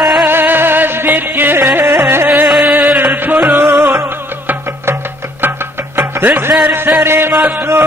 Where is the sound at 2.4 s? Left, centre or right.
Centre.